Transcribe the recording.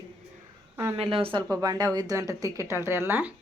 ಆಮೇಲೆ ಒಂದು ಸ್ವಲ್ಪ ಬಾಂಡೆ ಅವು ಇದ್ವು ಅಂತ ತಿಕ್ಕಿಟ್ಟಳ್ರಿ ಎಲ್ಲ.